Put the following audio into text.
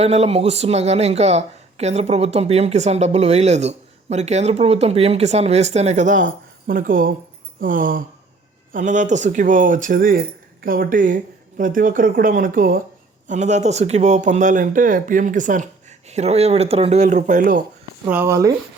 నెల ముగుస్తున్నా కానీ ఇంకా కేంద్ర ప్రభుత్వం పిఎం కిసాన్ డబ్బులు వేయలేదు. మరి కేంద్ర ప్రభుత్వం పిఎం కిసాన్ వేస్తేనే కదా మనకు అన్నదాత సుఖీభవ వచ్చేది. కాబట్టి ప్రతి ఒక్కరు కూడా మనకు అన్నదాత సుఖీభవ పొందాలి అంటే పిఎం కిసాన్ 20వ విడత 2000 రూపాయలు రావాలి.